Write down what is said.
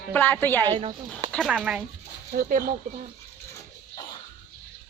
ปลาตัวใหญ่ขนาดไหน เออ เปียมกตัว